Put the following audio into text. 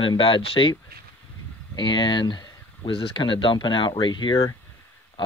In bad shape and was just kind of dumping out right here.